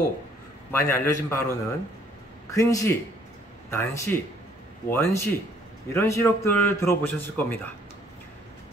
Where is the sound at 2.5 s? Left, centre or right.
Centre.